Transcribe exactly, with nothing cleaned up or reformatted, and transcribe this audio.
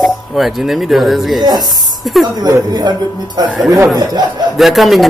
What, in the middle of those guys? Yes, something like three hundred meters. We have it. They are coming.